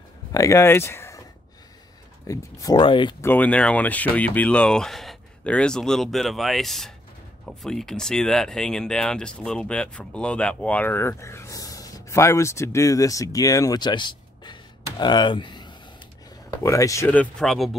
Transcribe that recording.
Hi guys. Before I go in there, I want to show you below. There is a little bit of ice. Hopefully you can see that hanging down just a little bit from below that water. If I was to do this again, which what I should have probably